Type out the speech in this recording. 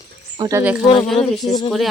ওটা দেখানোর জন্য বিশেষ করে।